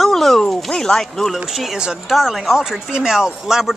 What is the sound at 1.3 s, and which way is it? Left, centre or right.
Speech, centre.